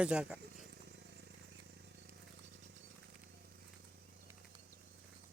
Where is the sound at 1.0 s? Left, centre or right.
Right.